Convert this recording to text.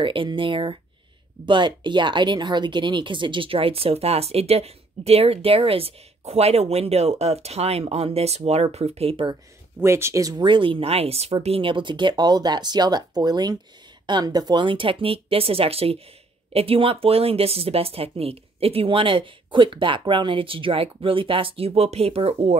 And there. But yeah, I didn't hardly get any because it just dried so fast. There is quite a window of time on this waterproof paper, which is really nice for being able to get all that, see all that foiling, the foiling technique. This is actually, if you want foiling, this is the best technique. If you want a quick background and it's dry really fast, Yupo paper or